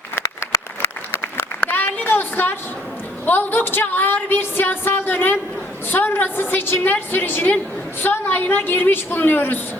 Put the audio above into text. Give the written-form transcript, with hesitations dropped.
Değerli dostlar, oldukça ağır bir siyasal dönem sonrası seçimler sürecinin son ayına girmiş bulunuyoruz.